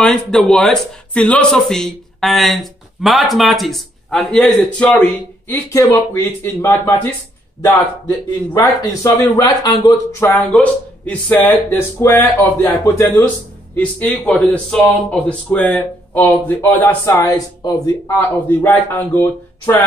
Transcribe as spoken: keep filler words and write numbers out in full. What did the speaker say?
The words philosophy and mathematics. And here is a theory he came up with in mathematics that the, in right in solving right-angled triangles, he said the square of the hypotenuse is equal to the sum of the square of the other sides of the, uh, of the right-angled triangle.